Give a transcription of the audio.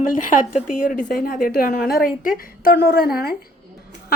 നമ്മളുടെ അറ്റത്ത് ഈ ഒരു ഡിസൈൻ ആദ്യമായിട്ട് കാണുവാണ്. റേറ്റ് 90 തന്നെയാണ്.